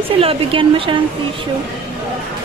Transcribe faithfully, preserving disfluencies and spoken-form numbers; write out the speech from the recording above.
Sila, bigyan mo siya ng tissue.